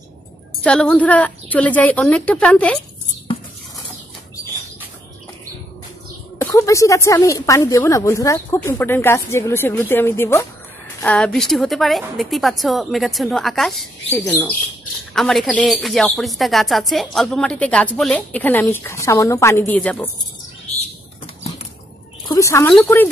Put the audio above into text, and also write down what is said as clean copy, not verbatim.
চলো বন্ধুরা, চলে যাই অন্য একটা প্রান্তে। খুব বেশি গাছে আমি পানি দেবো না বন্ধুরা, খুব ইম্পর্টেন্ট গাছ যেগুলো সেগুলোতে আমি দেবো। বৃষ্টি হতে পারে, দেখতেই পাচ্ছ মেঘাচ্ছন্ন আকাশ, সেই জন্য আমার এখানে যে অপরাজিতা গাছ আছে, অল্প মাটিতে গাছ বলে এখানে আমি সামান্য পানি দিয়ে যাব, খুবই সামান্য করেই।